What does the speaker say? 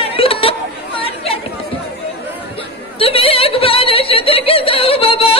তুমি একবার এসে দেখে যাও বাবা।